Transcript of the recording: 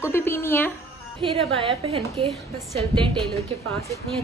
को भी पीनी है। फिर अबाया पहन के बस चलते हैं टेलर के पास। इतनी।